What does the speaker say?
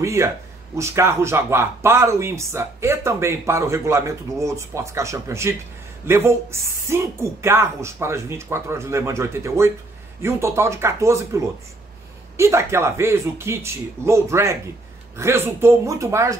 Os carros Jaguar para o IMSA e também para o regulamento do World Sports Car Championship, levou 5 carros para as 24 horas de Le Mans de 88 e um total de 14 pilotos. E daquela vez o kit Low Drag resultou muito mais